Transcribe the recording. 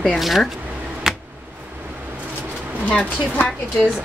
Banner. I have two packages